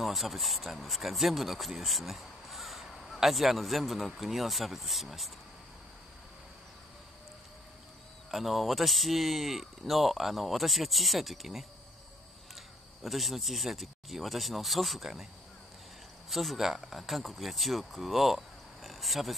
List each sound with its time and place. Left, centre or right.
0.0 s speech: centre
8.3 s speech: centre
13.0 s speech: centre
16.3 s speech: centre